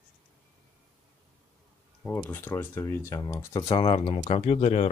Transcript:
Вот устройство, видите, оно в стационарному компьютере.